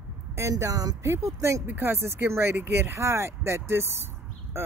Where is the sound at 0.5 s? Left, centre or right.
Right.